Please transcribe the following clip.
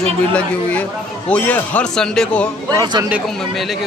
जो भीड़ लगी हुई है वो ये हर संडे को मेले के।